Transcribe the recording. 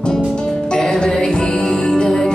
Ävver jeder